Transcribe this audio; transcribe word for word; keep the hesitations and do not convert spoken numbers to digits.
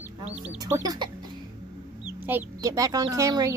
That was the toilet. Hey, get back on camera.